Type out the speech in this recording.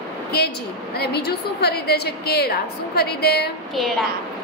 KG. અને બીજું શું ખરીદે છે? કેળા. શું ખરીદે? કેળા.